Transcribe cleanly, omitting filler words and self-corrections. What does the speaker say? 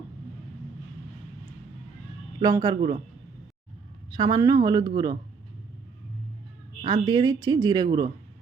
লঙ্কার গুঁড়ো, সামান্য হলুদ গুঁড়ো, আর দিয়ে দিচ্ছি জিরে গুঁড়ো।